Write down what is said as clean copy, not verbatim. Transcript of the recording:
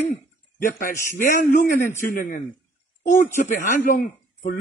Wird bei schweren Lungenentzündungen und zur Behandlung von